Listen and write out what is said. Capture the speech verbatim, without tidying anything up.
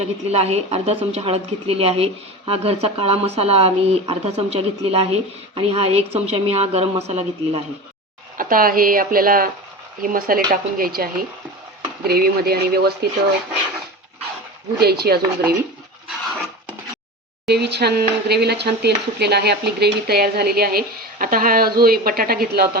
घेतलेला आहे, अर्धा चमचा हळद घेतलेली आहे. हा घरचा काळा मसाला मी अर्धा चमचा घेतलेला आहे आणि हा एक चमचा मी हा गरम मसाला घेतलेला आहे. आता हे आपल्याला हे मसाले टाकून घ्यायचे आहे ग्रेव्हीमध्ये आणि व्यवस्थित होऊ द्यायची अजून ग्रेव्ही. ग्रेव्ही छान ग्रेव्हीला छान तेल सुटलेलं आहे. आपली ग्रेव्ही तयार झालेली आहे. आता हा जो बटाटा घेतला होता.